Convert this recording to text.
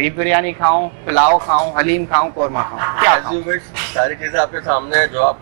Beef biryani खाऊं, पुलाव खाऊं, हलीम खाऊं, कौरमा खाऊं, क्या खाऊं? सारी चीज़ें आपके सामने है, जो आप।